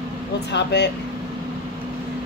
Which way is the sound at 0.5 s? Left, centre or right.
Left.